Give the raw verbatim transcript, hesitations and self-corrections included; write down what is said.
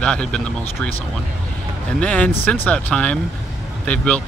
That had been the most recent one. And then since that time, they've built